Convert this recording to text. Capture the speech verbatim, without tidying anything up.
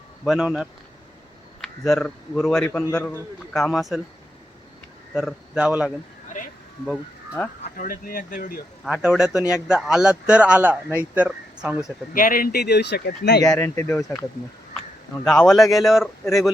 बनवणार. जर गुरुवारी पण जर काम असेल तर जावं लागेल, बघू. हा. आठवड्यात एकदा व्हिडिओ. आठवड्यातून एकदा आला तर आला, नाही तर सांगू शकत नाही. गॅरंटी देऊ शकत नाही. गॅरंटी देऊ शकत नाही. गावाला गेल्यावर रेग्युलर.